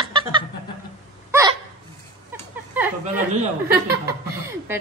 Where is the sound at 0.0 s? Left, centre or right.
Centre.